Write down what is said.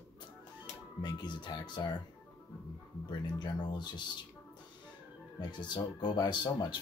Mankey's attacks are. Bryn in general is just makes it so go by so much